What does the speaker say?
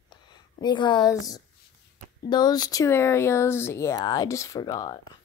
Because those two areas, yeah, I just forgot.